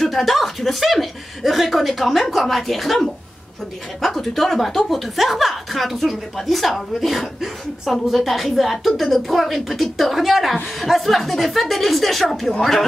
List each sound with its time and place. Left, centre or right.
0.0 s a woman's voice: centre